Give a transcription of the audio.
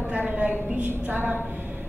Care l-a iubit și țara.